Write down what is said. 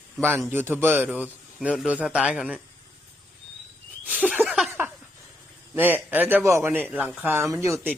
บ้านยูทูบเบอร์ ดูสไตล์เขาเนี่ย นี่ แล้วจะบอกว่านี่ หลังคามันอยู่ติด